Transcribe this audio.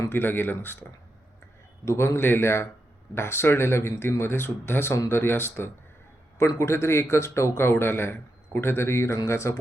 हम्पीला गेलं नसतं. दुभंगलेल्या, ढासळलेल्या भिंतींमध्ये सुद्धा सौंदर्य असतं, पण कुठेतरी एकच टवका उडाला आहे, कुठेतरी रंगाचा.